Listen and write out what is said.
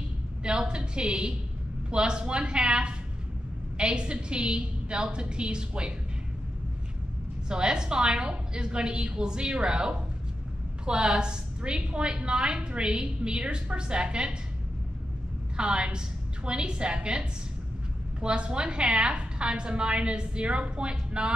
Delta t plus 1/2 A sub t delta t squared. So S final is going to equal 0 plus 3.93 meters per second times 20 seconds plus 1/2 times a minus 0.9.